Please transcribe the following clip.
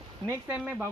Next time मैं।